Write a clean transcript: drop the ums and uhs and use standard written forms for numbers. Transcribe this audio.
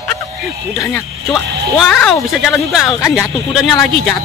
Kudanya, coba. Wow, bisa jalan juga. Kan jatuh kudanya lagi, jatuh.